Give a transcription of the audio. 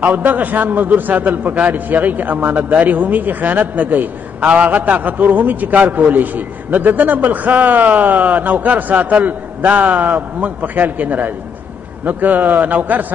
او دغه شان مزدور ساتل پکار چې هغه کې امانتداري هم چې خیانت نه کوي، او هغه طاقتور هم چې کار کولی شي. نو د دنه بل ښه نوکر ساتل دا موږ په خیال کې نه راځي. نو که نوکر.